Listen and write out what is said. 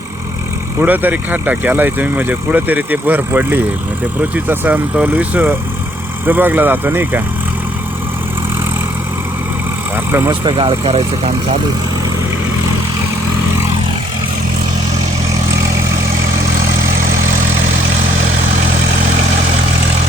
कुठंतरी खड्डा केलाय तुम्ही, म्हणजे कुठंतरी ते भर पडली, म्हणजे पृथ्वीचा समतोल विश्व दुबगला जातो नाही का. आपलं मस्त गाळ करायचं काम चालू आहे.